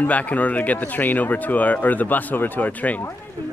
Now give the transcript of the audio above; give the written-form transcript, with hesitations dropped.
Back in order to get the train over to our, or the bus over to our train.